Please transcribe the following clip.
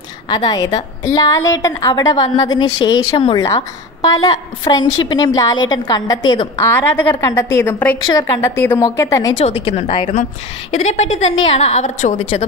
അതായത് ലാലേട്ടൻ അവിടെ വന്നതിന് ശേഷമുള്ള പല ഫ്രണ്ട്ഷിപ്പിനെയും ലാലേട്ടൻ കണ്ടെത്തിയതും ആരാധകർ കണ്ടെത്തിയതും പ്രേക്ഷകർ കണ്ടെത്തിയതും ഒക്കെ തന്നെ ചോദിക്കുന്നുണ്ടായിരുന്നു. ഇതിനെപ്പറ്റി തന്നെയാണ് അവർ ചോദിച്ചതും.